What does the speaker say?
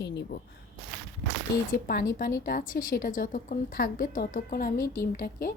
নিব। এই যে পানিটা আছে সেটা যতক্ষণ থাকবে ততক্ষণ আমি ডিমটাকে।